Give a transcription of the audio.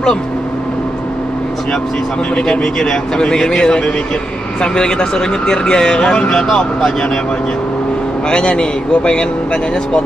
Belum? Siap sih, sambil mikir-mikir ya. Sambil mikir-mikir. Sambil mikir. Sambil kita suruh nyetir dia ya kan. Kan nggak tahu pertanyaannya apa aja. Makanya nih, gue pengen tanyanya.